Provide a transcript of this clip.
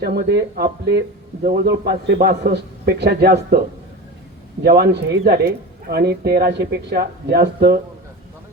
त्यामध्ये आपले जवळजवळ 562पेक्षा जास्त जवान शहीद झाले आणि 1300पेक्षा जास्त.